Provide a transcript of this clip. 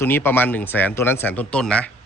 ตัวนี้ประมาณ 100,000 ตัวนั้นแสนต้นๆนะ